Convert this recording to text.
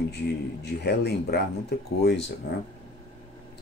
De relembrar muita coisa, né?